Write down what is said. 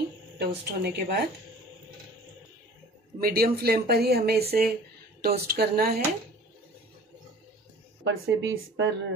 Toast होने के बाद मीडियम फ्लेम पर ही हमें इसे टोस्ट करना है। ऊपर से भी इस पर।